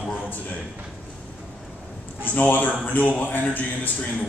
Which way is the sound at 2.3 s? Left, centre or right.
Left.